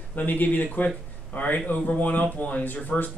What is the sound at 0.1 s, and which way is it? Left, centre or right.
Speech, left.